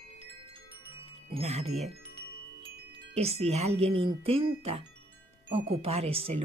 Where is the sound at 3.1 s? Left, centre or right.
Right.